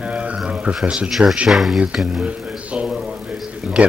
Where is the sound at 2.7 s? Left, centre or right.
Centre.